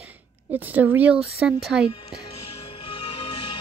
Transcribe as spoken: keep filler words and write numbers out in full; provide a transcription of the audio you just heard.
It's the real Sentai.